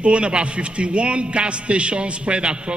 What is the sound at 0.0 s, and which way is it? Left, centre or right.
A man's voice, right.